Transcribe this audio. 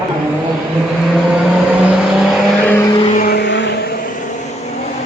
(no speech)